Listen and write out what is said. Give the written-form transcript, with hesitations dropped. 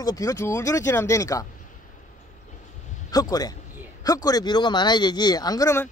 비료 줄줄이 칠하면 되니까. 흙골에. 예. 흙골에 비료가 많아야 되지. 안 그러면.